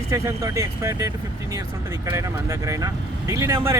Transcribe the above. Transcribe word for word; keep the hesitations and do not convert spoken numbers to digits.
Registration తోటి expire date fifteen years ఉంటుంది ఇక్కడైనా మన దగ్గరైనా. ఢిల్లీ నెంబర్.